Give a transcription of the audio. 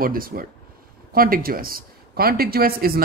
About this word. Contiguous. Contiguous is